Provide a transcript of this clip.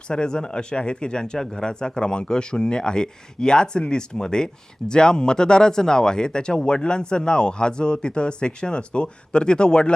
सारे जण असे आहेत की ज्यांच्या घराचा क्रमांक 0 आहे. याच लिस्टमध्ये ज्या मतदाराचं नाव आहे त्याच्या वडिलांचं नाव, हा जो तिथं सेक्शन असतो, तर तिथं वडिलां